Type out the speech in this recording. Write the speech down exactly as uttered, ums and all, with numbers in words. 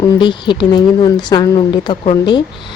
ಉಂಡೆ ಹಿಟ್ಟಿನಾಗಿಂದ ಒಂದು ಸಣ್ಣ ಉಂಡೆ ತಕೊಂಡು.